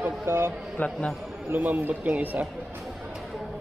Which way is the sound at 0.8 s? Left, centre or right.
Left.